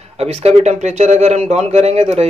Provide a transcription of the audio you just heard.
अब इसका भी टेम्परेचर अगर हम डाउन करेंगे तो।